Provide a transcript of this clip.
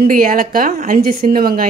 2 ஏலக்காய், 5 சின்ன வெங்காயம்.